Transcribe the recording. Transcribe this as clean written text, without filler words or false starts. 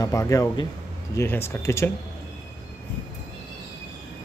आप आगे आओगे, ये है इसका किचन।